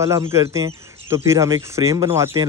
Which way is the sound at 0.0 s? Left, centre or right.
Centre.